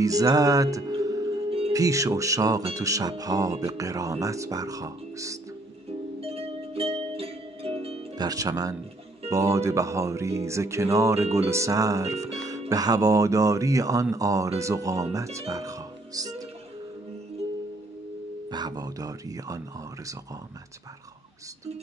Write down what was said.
زد، پیش عشاق تو شب‌ها به غرامت برخاست. در چمن باد بهاری ز کنار گل و سرو، به هواداری آن عارض و قامت برخاست. به هواداری آن عارض و قامت برخاست.